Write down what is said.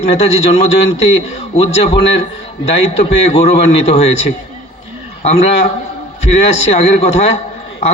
নেতাজি জন্মজয়ন্তী উদযাপনের দায়িত্ব পেয়ে গৌরবান্বিত হয়েছি। আমরা ফিরে আসছি আগের কথায়।